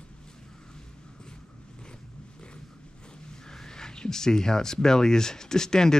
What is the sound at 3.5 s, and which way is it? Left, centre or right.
Speech, centre.